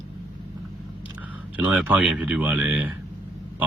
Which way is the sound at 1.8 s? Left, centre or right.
Centre.